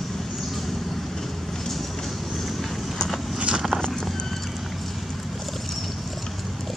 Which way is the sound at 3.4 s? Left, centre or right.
Right.